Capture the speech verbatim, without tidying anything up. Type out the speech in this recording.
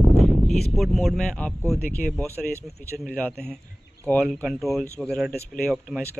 ई sport mode में आपको देखिए बहुत सारे इसमें फीचर मिल जाते हैं, कॉल कंट्रोल्स वगैरह, डिस्प्ले ऑप्टिमाइज़।